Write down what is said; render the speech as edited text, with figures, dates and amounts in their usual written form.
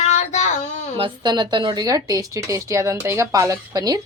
ಮಸ್ತ್ ಅನ್ನತ್ತ ನೋಡ್ರಿ ಈಗ ಟೇಸ್ಟಿ ಟೇಸ್ಟಿ ಆದಂತ ಈಗ ಪಾಲಕ್ ಪನ್ನೀರ್.